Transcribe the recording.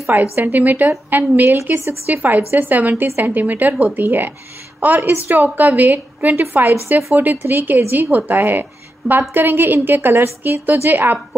5 centimetre and mail की 65 से 70 centimetre होती है और इस डॉग का वेट 25 से 43 kg होता है। बात करेंगे इनके कलर्स की, तो ये आपको।